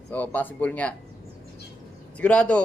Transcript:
So, possible nga. Sigurado,